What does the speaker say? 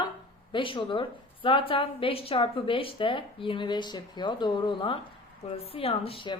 5 olur. Zaten 5 çarpı 5 de 25 yapıyor. Doğru olan burası, yanlış cevap.